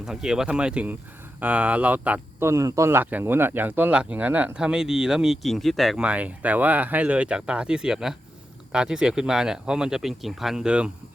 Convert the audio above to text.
สังเกตว่าทำไมถึง เราตัดต้นหลักอย่างนู้นอ่ะอย่างต้นหลักอย่างนั้นอ่ะถ้าไม่ดีแล้วมีกิ่งที่แตกใหม่ แต่ว่าให้เลยจากตาที่เสียบนะ ตาที่เสียบขึ้นมาเนี่ยเพราะมันจะเป็นกิ่งพันธุ์เดิม